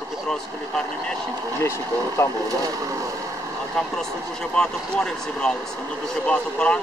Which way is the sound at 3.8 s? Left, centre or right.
Centre.